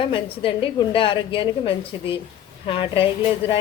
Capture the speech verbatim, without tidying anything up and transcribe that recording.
మంచిదండి, గుండె ఆరోగ్యానికి మంచిది. ట్రైగ్లిజరైడ్.